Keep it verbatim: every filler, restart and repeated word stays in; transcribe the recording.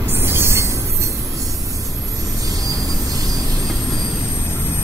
(no speech)